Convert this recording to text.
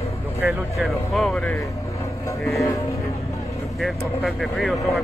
Lo que es Lucha de los Pobres, lo que es el Portal del Río, son